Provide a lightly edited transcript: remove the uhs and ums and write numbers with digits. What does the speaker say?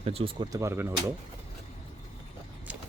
Choose করতে পারবেন হলো।